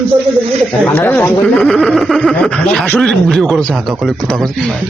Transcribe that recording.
শাশুড়ির ভিডিও করেছে হাক্কা করে কথা।